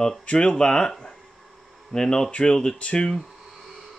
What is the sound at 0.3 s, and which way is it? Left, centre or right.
Speech, centre.